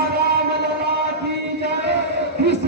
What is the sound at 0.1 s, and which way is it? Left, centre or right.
Music, right.